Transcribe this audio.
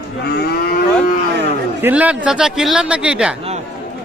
কিনলেন চাচা, কিনলেন নাকি এটা?